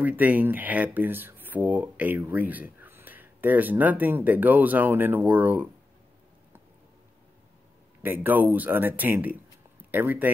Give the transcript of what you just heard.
Everything happens for a reason. There's nothing that goes on in the world that goes unattended. Everything.